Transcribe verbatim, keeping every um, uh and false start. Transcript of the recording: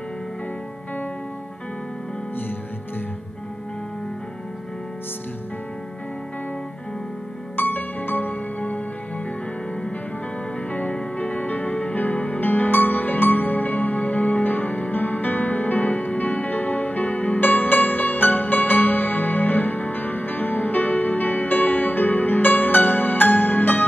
Yeah, right there. Sit down.